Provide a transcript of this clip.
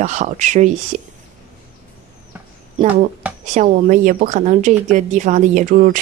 要好吃一些。那像我们也不可能这个地方的野猪肉吃。